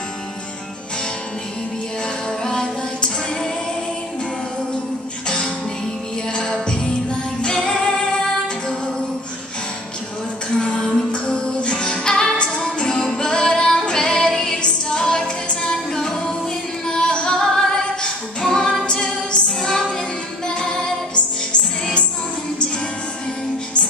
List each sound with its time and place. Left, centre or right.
2.4 s music: centre
6.3 s music: centre
10.7 s music: left
12.9 s music: centre
14.9 s female singing: centre
16.8 s singing: centre
18.9 s music: centre